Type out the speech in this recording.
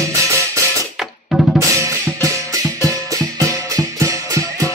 (no speech)